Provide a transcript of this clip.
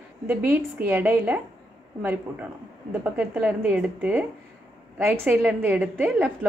இந்த பீட்ஸ்க்கு இடையில இந்த மாதிரி போட்டணும். இந்த பக்கத்தில் இருந்து எடுத்து ரைட் சைட்லேருந்து எடுத்து லெஃப்டில்.